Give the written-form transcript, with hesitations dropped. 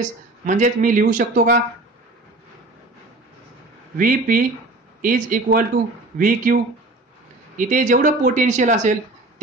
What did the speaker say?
म्हणजेच मी लिहू शकतो का, VP is equal to VQ. इथे जेवढं पोटेन्शियल असेल.